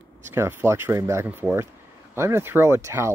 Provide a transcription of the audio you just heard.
It's kind of fluctuating back and forth. I'm going to throw a towel.